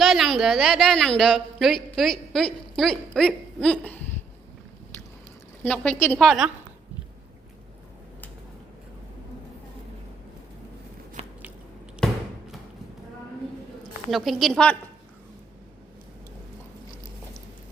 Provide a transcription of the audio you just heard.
เด้อนางเด้อเด้อเด้อนางเด้อเฮ้ยเฮ้ยเฮ้ยเฮ้ยเฮ้ย นกเพนกวินพอดเนาะ นกเพนกวินพอด